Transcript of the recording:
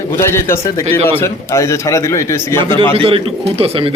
বুঝাই যাইতেছে, দেখতেই পাচ্ছেন। আর এই যে ছাড়া দিল, এটা হচ্ছে গিয়ে আপনার মাদি। মাদিটার ভিতরে একটু খুঁত আছে, আমি।